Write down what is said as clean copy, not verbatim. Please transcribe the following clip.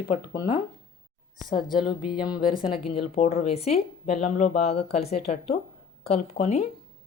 పట్టుకున్న సజ్జలు, బియ్యం, వేరుశెనగ గింజలు పౌడర్ వేసి బెల్లంలో బాగా కలిసేటట్టు కలుపుకొని.